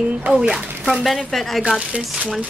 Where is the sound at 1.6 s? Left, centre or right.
Centre.